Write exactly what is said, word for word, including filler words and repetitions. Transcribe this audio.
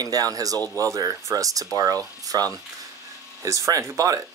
Down his old welder for us to borrow from his friend who bought it.